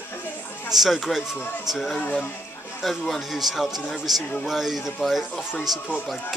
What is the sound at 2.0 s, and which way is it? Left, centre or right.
Speech, left.